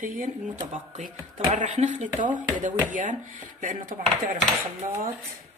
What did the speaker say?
المتبقي. طبعا رح نخلطه يدويا لأنه طبعا بتعرف الخلاط.